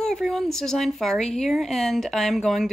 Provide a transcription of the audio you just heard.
Hello everyone, this is Ainfari here, and I'm going to